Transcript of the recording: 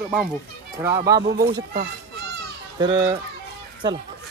Bamboo. तर bamboo बघू शकता. तर चला.